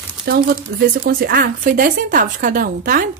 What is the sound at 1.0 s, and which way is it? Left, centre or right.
A woman's voice, right.